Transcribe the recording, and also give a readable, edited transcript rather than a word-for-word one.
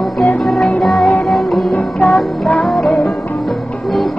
Reina eres mis cantares, mis.